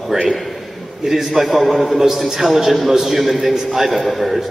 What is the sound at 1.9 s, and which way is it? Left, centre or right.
A man's voice, centre.